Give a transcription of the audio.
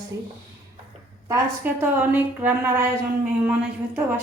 তা আজকে তো অনেক রান্নার আয়োজন, মেহমান আসবে তো।